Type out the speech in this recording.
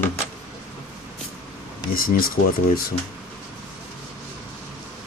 Если не схватывается.